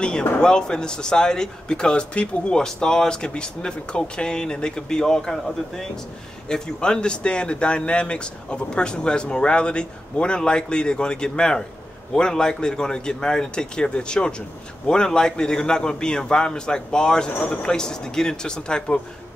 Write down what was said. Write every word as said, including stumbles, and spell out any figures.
And wealth in the society, because people who are stars can be sniffing cocaine and they can be all kind of other things. If you understand the dynamics of a person who has morality, more than likely they're gonna get married. More than likely they're gonna get married and take care of their children. More than likely they're not gonna be in environments like bars and other places to get into some type of